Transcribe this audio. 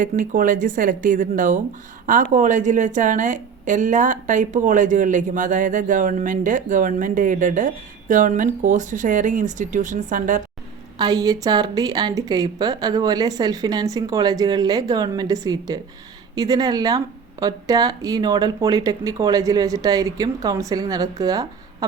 Polytechnic college select ചെയ്തിട്ടുണ്ടാവും. ആ കോളേജിൽ വെച്ചാണ് എല്ലാ ടൈപ്പ് കോളേജുകളിലേക്കും, അതായത് government, government aided, government cost sharing institutions under IHRD and KEIP, അതുപോലെ സെൽഫ് ഫിനാൻസിങ് കോളേജുകളിലെ ഗവൺമെൻറ് സീറ്റ്, ഇതിനെല്ലാം ഒറ്റ ഈ നോഡൽ പോളിടെക്നിക് കോളേജിൽ വെച്ചിട്ടായിരിക്കും കൗൺസിലിംഗ് നടക്കുക.